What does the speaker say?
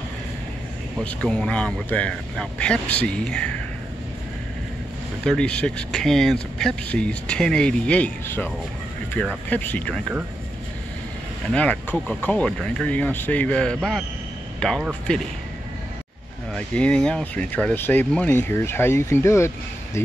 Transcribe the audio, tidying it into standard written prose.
What's going on with that? Now Pepsi, the 36 cans of Pepsi's $10.88. So if you're a Pepsi drinker and not a Coca-Cola drinker, you're gonna save about $1.50. Like anything else, when you try to save money, here's how you can do it.